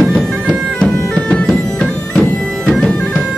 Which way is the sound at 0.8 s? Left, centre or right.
Centre.